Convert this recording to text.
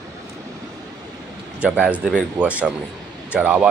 যা ব্যাসদেবের গুহার সামনে, যার আবার।